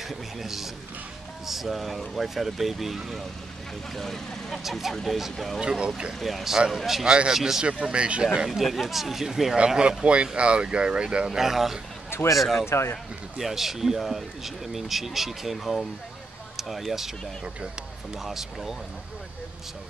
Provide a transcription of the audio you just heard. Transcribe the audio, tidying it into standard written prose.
I mean, his wife had a baby, I think 2-3 days ago. Two, okay. Yeah. So I had misinformation. Yeah, you did. It's Mayor, I'm going to point out a guy right down there. Twitter, I tell you. Yeah, I mean, she came home yesterday. Okay. From the hospital, and so.